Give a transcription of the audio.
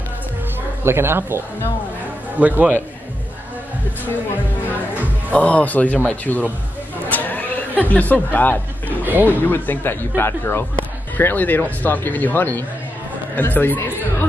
Like an apple. No. Like what? The two watermelons. Oh, so these are my two little... You're so bad. Only you would think that, you bad girl. Apparently they don't stop giving you honey until you...